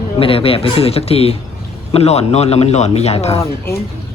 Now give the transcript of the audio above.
ไม่ได้แวะไปซื้อสักที มันร้อนนอนแล้วมันร้อนไหมยายพา ร้อนเอง